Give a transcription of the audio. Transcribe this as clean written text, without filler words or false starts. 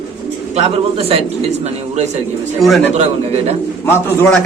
ক্লাবের বলতে side race মানে উড়াইছে আর কি। উড়াই। কত রাখবেন কাকা এটা? মাত্র জোড়া।